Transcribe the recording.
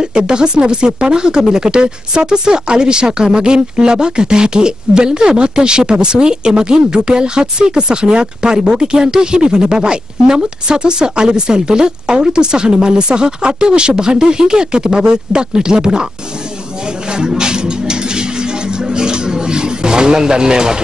1950ක මිලකට සතොස අලෙවි ශාඛා මගින් ලබාගත හැකිය. වෙළඳ අමාත්‍යාංශය පැවසුවේ එමගින් රුපියල් 700ක සහනයක් පාරිභෝගිකයන්ට හිමිවන බවයි. නමුත් සතොස අලෙවි සැල්වල අවුරුදු සහන මල්ල සහ අත්‍යවශ්‍ය භාණ්ඩ හිඟයක් ඇති බව දක්නට ලැබුණා. මං නම් දන්නේ නෑ මට.